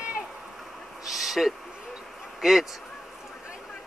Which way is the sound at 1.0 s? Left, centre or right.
Centre.